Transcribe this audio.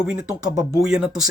Gawin itong kababuyan na to sa